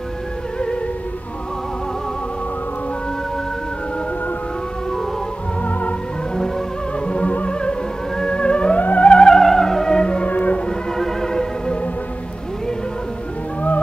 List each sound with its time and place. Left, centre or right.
5.6 s music: left
7.1 s music: left
8.2 s theremin: left
8.7 s theremin: left
9.1 s music: centre
10.2 s music: left
10.7 s music: centre